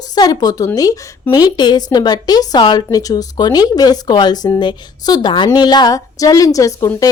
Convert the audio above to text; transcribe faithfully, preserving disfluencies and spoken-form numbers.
సరిపోతుంది. మీ టేస్ట్ని బట్టి సాల్ట్ని చూసుకొని వేసుకోవాల్సిందే. సో దాన్ని ఇలా జల్లించేసుకుంటే.